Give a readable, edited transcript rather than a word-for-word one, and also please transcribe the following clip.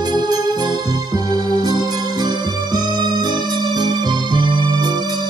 (no speech)